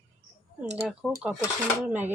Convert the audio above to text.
দেখো কত সুন্দর ম্যাগি।